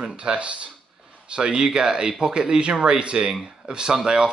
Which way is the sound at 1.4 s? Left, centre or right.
Right.